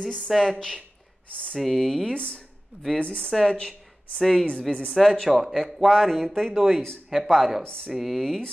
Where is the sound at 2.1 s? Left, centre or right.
Left.